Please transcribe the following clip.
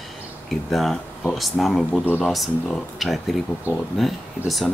I da s nama budu od 8 do 4 popodne i da se one